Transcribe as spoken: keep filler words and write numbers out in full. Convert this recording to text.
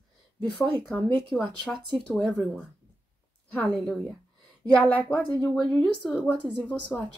before he can make you attractive to everyone. Hallelujah. You are like, what did you, when you used to, what is even so attractive?